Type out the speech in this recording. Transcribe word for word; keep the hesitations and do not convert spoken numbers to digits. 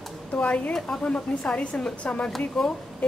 तो आइए अब हम अपनी सारी सामग्री को।